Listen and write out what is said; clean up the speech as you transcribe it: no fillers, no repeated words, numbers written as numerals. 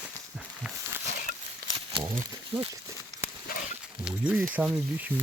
От, бачите. Воює саме більше.